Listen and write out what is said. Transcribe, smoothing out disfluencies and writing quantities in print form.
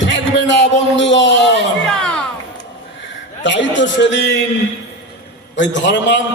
থাকবে না বন্ধুগণ। তাই তো সেদিন ওই।